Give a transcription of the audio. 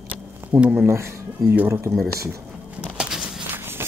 Un homenaje, y yo creo que merecido.